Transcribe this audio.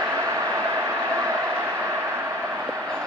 (no speech)